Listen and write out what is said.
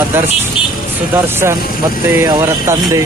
ಸುದರ್ಶನ್ ಮತ್ತೆ ಅವರ ತಂದೆ.